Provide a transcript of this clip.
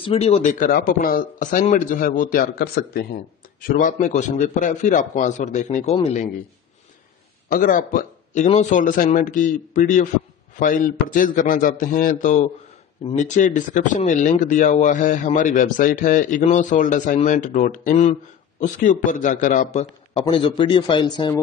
इस वीडियो को देखकर आप अपना असाइनमेंट जो है वो तैयार कर सकते हैं। शुरुआत में क्वेश्चन पेपर है, फिर आपको आंसर देखने को मिलेंगे। अगर आप इग्नू सॉल्व्ड असाइनमेंट की PDF file purchase करना चाहते हैं तो नीचे डिस्क्रिप्शन में लिंक दिया हुआ है। हमारी वेबसाइट है ignousolvedassignment.in, उसके ऊपर जाकर आप अपने जो PDF files हैं वो।